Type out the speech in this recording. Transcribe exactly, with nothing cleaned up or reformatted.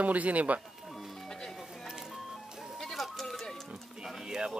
Ketemu di sini, Pak. Iya.